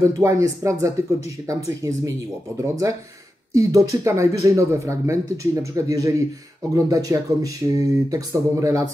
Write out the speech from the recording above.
Ewentualnie sprawdza tylko, czy się tam coś nie zmieniło po drodze i doczyta najwyżej nowe fragmenty, czyli na przykład jeżeli oglądacie jakąś tekstową relację,